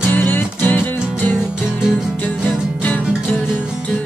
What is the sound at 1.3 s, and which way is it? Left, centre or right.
Music, centre.